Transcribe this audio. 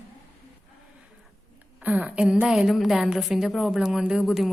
എന്തായാലും ഡാൻഡ്രഫിന്റെ പ്രോബ്ലം കൊണ്ട്.